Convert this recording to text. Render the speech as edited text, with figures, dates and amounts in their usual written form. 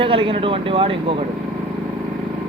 కలిగినటువంటి వాడు ఇంకొకడు.